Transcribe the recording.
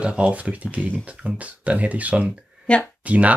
Darauf durch die Gegend. Und dann hätte ich schon die